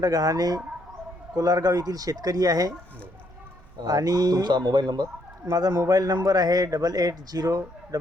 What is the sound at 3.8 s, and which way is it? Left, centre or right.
Speech, right.